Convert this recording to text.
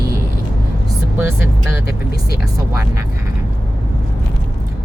ซูเปอร์เซ็นเตอร์แต่เป็นบิ๊กซีอัศวรรณนะคะ